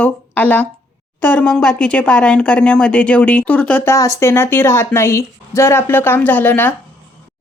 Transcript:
आला तर मग बाकीचे पारायण करण्यामध्ये जेवढी तूर्तता असते ना ती राहत नाही. जर आपलं काम झालं ना.